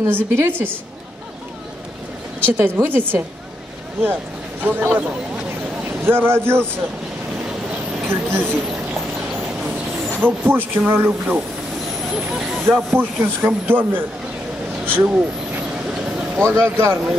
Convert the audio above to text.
Заберетесь? Читать будете? Нет, все не в этом. Я родился в Киргизии. Но Пушкина люблю. Я в Пушкинском доме живу. Благодарный.